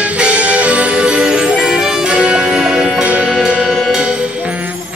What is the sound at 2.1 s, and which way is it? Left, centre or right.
Music, centre.